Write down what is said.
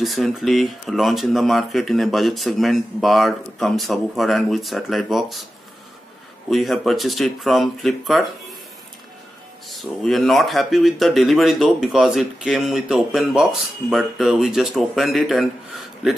Recently launched in the market in a budget segment, bar cum subwoofer and with satellite box. We have purchased it from Flipkart. So we are not happy with the delivery though, because it came with the open box, but we just opened it and let